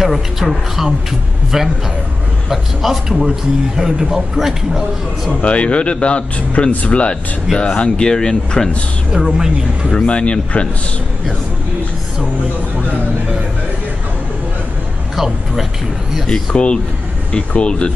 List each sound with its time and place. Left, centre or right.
0.0 s a man's voice: centre
2.5 s a man's voice: centre
5.3 s a man's voice: left
9.1 s a man's voice: centre
10.0 s speech: left
15.1 s speech: centre
16.3 s speech: left